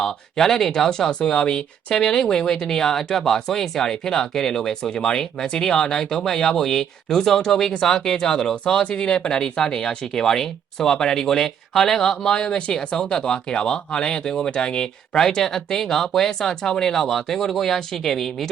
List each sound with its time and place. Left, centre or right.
0.0 s speech: centre
8.8 s speech: left; by 12.3 s centre
12.3 s speech: left; by 18.4 s centre